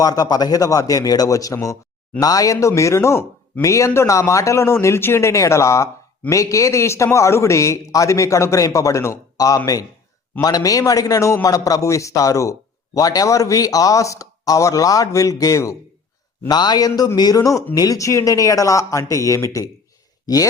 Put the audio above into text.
వార్త 15వ అధ్యాయం 7వ వచనము. నాయందు మీరును మీయందు నా మాటలను నిలిచియుండిన ఎడల మీకేది ఇష్టమో అడుగుడి, అది మీకు అనుగ్రహింపబడును. ఆమేన్. మనమేం అడిగినను మన ప్రభు ఇస్తారు. Whatever we ask, our Lord will give. నాయందు మీరును నిలిచియుండిన ఎడల అంటే ఏమిటి? ఏ